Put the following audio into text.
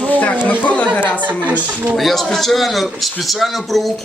Так, Микола Герасимович. Я спеціально, спеціально провокую.